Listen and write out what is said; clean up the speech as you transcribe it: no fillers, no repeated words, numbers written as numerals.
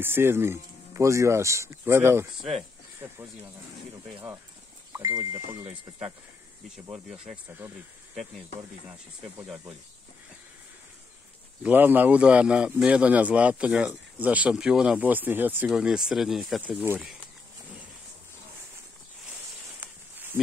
Sedmi, pozivaš, gledao. Sve pozivam, znači širom BiH, da dođu da pogledaju spektakl. Biće borbi još ekstra dobri, 15 borbi, znači sve bolje od bolje. Glavna udarna Medonja Zlatonja za šampiona Bosne i Hercegovine srednje kategorije.